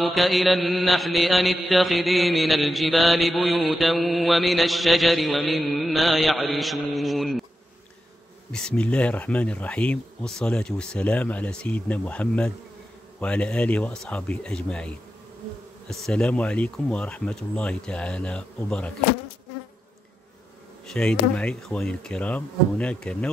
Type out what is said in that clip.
إلى النحل أن اتخذي من الجبال بيوتا ومن الشجر ومما يعرشون. بسم الله الرحمن الرحيم، والصلاة والسلام على سيدنا محمد وعلى آله وأصحابه أجمعين. السلام عليكم ورحمة الله تعالى وبركاته. شاهدوا معي إخواني الكرام، هناك نوع.